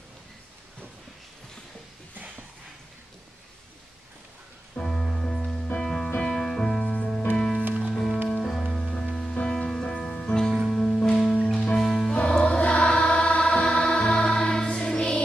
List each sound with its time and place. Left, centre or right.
4.8 s music: centre
12.2 s choir: centre